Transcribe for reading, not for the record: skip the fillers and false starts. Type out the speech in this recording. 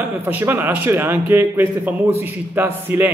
Faceva nascere anche queste famose città silenti.